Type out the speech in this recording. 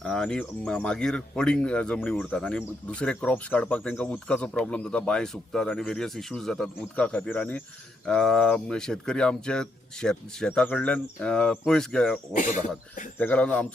आनी मागीर पडींग जमनी उरतात आनी दुसरे क्रॉप्स काडपाक तांकां उदकाचो प्रॉब्लम जाता, बांय सुकतात आनी वेरियस इश्यूज जातात उदका खातीर आनी शेतकरी आमचे शेता कडल्यान पयस वचत आहात. ताका लागून आमचो.